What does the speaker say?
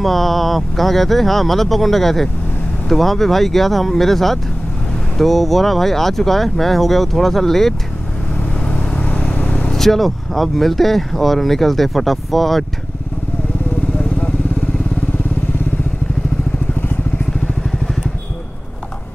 कहाँ गए थे? हाँ, मलप्पाकोंडा गए थे। तो वहाँ पे भाई गया था मेरे साथ, तो वो रहा भाई आ चुका है, मैं हो गया हूँ थोड़ा सा लेट। चलो अब मिलते हैं और निकलते हैं फटाफट।